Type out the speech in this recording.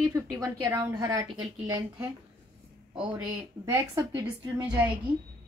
51 के अराउंड हर आर्टिकल की लेंथ है और बैक सबकी डिजिटल में जाएगी।